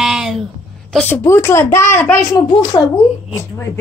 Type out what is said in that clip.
To su butle, da, napravili smo butle. I tvoj.